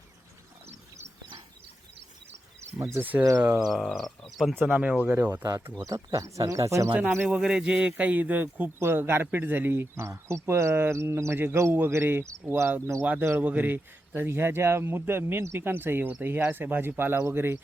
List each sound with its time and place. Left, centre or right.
3.0 s a man's voice: right
3.6 s speech: centre
4.7 s a man's voice: centre
5.3 s speech: right
7.3 s a man's voice: centre; by 17.6 s right